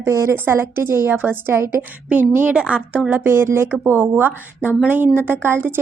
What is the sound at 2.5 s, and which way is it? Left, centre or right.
Speech, centre.